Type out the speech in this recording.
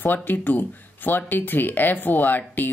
42, 43, FORTY।